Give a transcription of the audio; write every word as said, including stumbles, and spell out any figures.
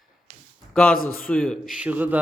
Qazı, suyu, işığı da.